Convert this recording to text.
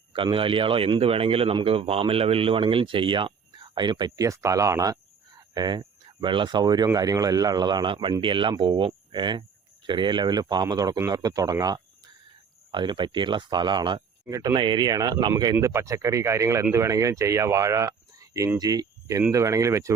കന്നുകാലികളോ എന്ത് വേണമെങ്കിലും നമുക്ക് ഫാം ലെവലിൽ വേണമെങ്കിലും ചെയ്യാം. അതിന് പറ്റിയ സ്ഥലമാണ്. വെള്ള സൗകര്യവും കാര്യങ്ങളും എല്ലാം ഉള്ളതാണ്. വണ്ടിയെല്ലാം പോവും. ചെറിയ ലെവലിൽ ഫാം തുടങ്ങുന്നവർക്ക് തുടങ്ങാം. അതിന് പറ്റിയിട്ടുള്ള സ്ഥലമാണ്. കിട്ടുന്ന ഏരിയയാണ്. നമുക്ക് എന്ത് പച്ചക്കറി കാര്യങ്ങൾ എന്ത് വേണമെങ്കിലും ചെയ്യാം. വാഴ, ഇഞ്ചി എന്ത് വേണമെങ്കിലും വെച്ച്.